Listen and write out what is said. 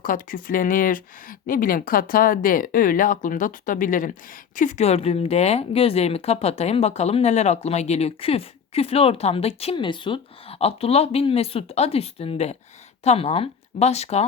Kat küflenir. Ne bileyim kata de öyle aklımda tutabilirim. Küf gördüğümde gözlerimi kapatayım bakalım neler aklıma geliyor. Küf. Küflü ortamda kim mesut? Abdullah bin Mesud adı üstünde. Tamam. Başka?